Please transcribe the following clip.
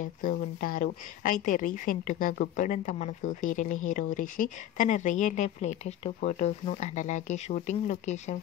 చేస్తూ ఉంటారు. అయితే రీసెంట్గా గుప్పెడంత మనసు సీరియల్ హీరో రిషి తన real life latest ఫొటోస్ను and అలాగే షూటింగ్ లొకేషన్.